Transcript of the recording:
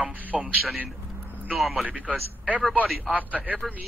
Functioning normally, because everybody after every meal.